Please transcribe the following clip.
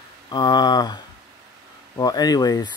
Well, anyways,